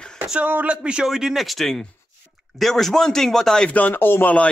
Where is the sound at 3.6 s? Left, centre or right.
Left.